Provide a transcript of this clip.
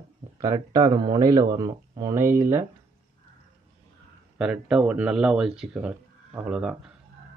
கரெக்டாக அந்த முனையில் வரணும். முனையில் கரெக்டாக நல்லா வலிச்சிக்கோங்க, அவ்வளோதான்.